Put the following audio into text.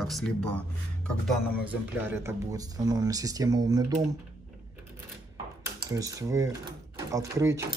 Либо, как в данном экземпляре, это будет установлена система «Умный дом». То есть вы открыть.